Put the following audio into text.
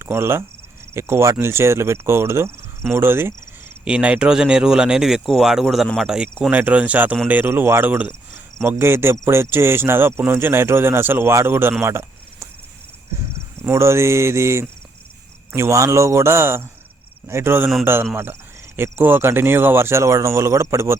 పెట్టుకోవాలా, ఎక్కువ వాటర్ నిలిచేట్లు పెట్టుకోకూడదు. మూడోది, ఈ నైట్రోజన్ ఎరువులు అనేవి ఎక్కువ వాడకూడదు అనమాట. ఎక్కువ నైట్రోజన్ శాతం ఉండే ఎరువులు వాడకూడదు. మొగ్గ అయితే ఎప్పుడు వచ్చి వేసినాదో అప్పటి నుంచి నైట్రోజన్ అసలు వాడకూడదు అనమాట. మూడోది, ఇది ఈ వానలో కూడా నైట్రోజన్ ఉంటుంది అనమాట. ఎక్కువ కంటిన్యూగా వర్షాలు పడడం వల్ల కూడా పడిపోతుంది.